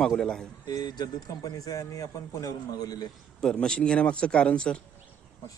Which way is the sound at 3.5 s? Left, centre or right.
Centre.